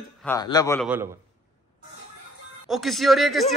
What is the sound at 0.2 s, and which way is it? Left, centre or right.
Speech, centre.